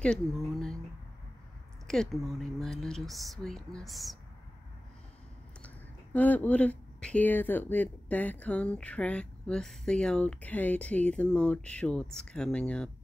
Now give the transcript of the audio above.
Good morning. Good morning, my little sweetness. Well, it would appear that we're back on track with the old KT the Mod shorts coming up.